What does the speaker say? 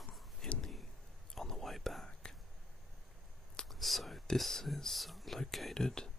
On the way back. So this is located.